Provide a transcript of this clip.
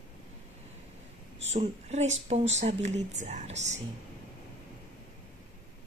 Sul responsabilizzarsi.